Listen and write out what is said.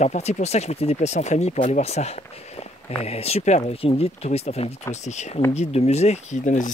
C'est en partie pour ça que je m'étais déplacé en famille pour aller voir ça. Et superbe, avec une guide touriste, enfin une guide touristique, une guide de musée qui donne des